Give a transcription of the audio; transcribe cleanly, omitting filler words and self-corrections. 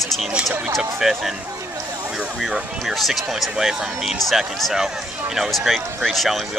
Team, we took fifth, and we were 6 points away from being second. So, you know, it was great showing. We